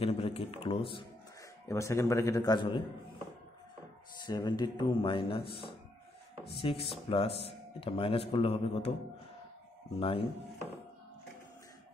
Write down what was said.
Second bracket close. এবার second ব্র্যাকেটের কাজ হবে 72 মাইনাস 6 প্লাস, এটা মাইনাস করলে হবে কত? 9।